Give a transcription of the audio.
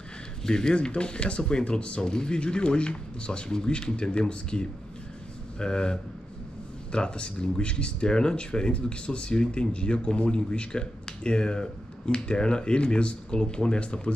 Beleza? Então essa foi a introdução do vídeo de hoje. No sociolinguística entendemos que trata-se de linguística externa, diferente do que Saussure entendia como linguística interna, ele mesmo colocou nesta posição.